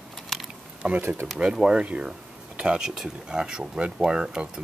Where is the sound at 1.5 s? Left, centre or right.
Centre.